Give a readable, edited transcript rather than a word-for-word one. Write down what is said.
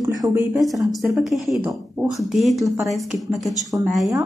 الحبيبات راه بزربه كيحيدوا. وخديت ال fraise كيف ما كتشوفوا معايا.